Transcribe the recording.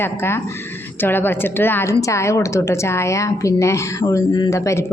ചക്ക ചുള പറിച്ചിട്ട് ആദ്യം ചായ കൊടുത്തു കേട്ടോ. ചായ പിന്നെ എന്താ പരിപ്പ്.